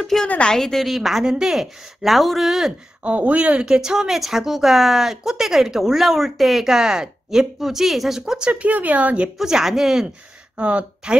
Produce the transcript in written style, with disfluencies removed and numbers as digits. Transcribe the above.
피우는 아이들이 많은데 라울은 오히려 이렇게 처음에 자구가 꽃대가 이렇게 올라올 때가 예쁘지 사실 꽃을 피우면 예쁘지 않은.